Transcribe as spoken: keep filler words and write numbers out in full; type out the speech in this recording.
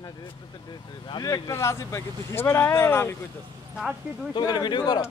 Director Rajib ভাই, কিন্তু হিস্ট্রিতে আমি কইতাছি। তুমি ভিডিও করো।